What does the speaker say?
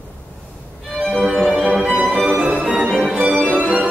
(no speech)